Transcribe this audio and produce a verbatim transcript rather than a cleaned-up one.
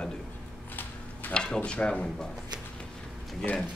I do. That's called the traveling box. Again,